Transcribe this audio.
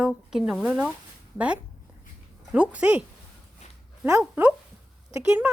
กินขนมเร็วๆแบ็ค ลุกสิ แล้วลุก จะกินเปล่า?